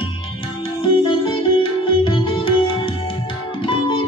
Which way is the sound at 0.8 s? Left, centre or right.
Centre.